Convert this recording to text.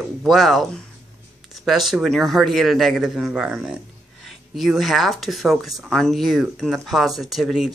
Well, especially when you're already in a negative environment. You have to focus on you and the positivity.